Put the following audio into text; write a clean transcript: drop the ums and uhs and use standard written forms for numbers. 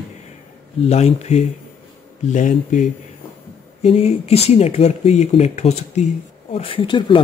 Line पे, लैन पे, यानी किसी नेटवर्क पे ये कनेक्ट हो सकती है। और फ्यूचर प्लान।